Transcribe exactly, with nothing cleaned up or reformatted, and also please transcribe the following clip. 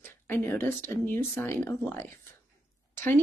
I noticed a new sign of life. Tiny.